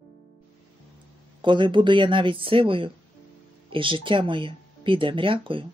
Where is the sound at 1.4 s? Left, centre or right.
Centre.